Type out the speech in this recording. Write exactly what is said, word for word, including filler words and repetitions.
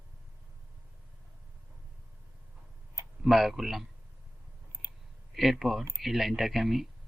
বাঁকা করলাম। এরপর এই লাইনটাকে আমি